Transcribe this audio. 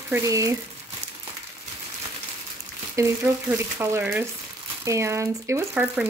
Pretty in these real pretty colors, and it was hard for